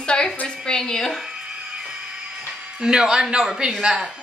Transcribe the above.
Sorry for spraying you. No, I'm not repeating that.